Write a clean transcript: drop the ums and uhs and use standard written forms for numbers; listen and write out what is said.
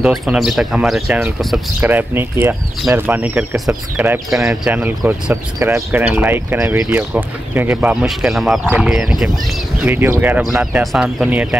दोस्तों ने अभी तक हमारे चैनल को सब्सक्राइब नहीं किया, मेहरबानी करके सब्सक्राइब करें, चैनल को सब्सक्राइब करें, लाइक करें वीडियो को, क्योंकि बामुश्किल हम आपके लिए यानी कि वीडियो वगैरह बनाते हैं, आसान तो नहीं है।